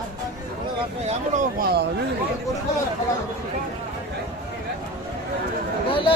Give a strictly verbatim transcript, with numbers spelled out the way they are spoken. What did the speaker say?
এমন।